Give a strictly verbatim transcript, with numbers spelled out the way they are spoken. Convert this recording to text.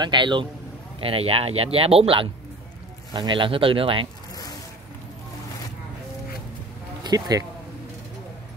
Bán cây luôn. Cây này giảm, giảm giá bốn lần. Lần này lần thứ tư nữa bạn. Khiếp thiệt.